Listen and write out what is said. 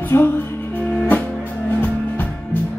Joy.